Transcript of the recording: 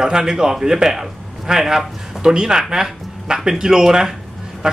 ดี๋ยวท่านนึกออกเดี๋ยวจะแปะให้นะครับตัวนี้หนักนะหนักเป็นกิโลนะ